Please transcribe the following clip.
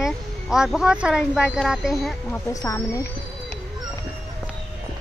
और बहुत सारा एंजॉय कराते हैं वहाँ पे सामने।